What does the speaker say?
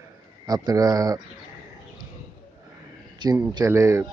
আপনারা চাইলে।